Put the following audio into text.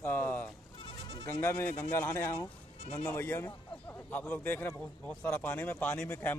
गंगा में गंगा नहाने आया हूँ, गंगा मैया में। आप लोग देख रहे हैं बहुत बहुत सारा पानी में।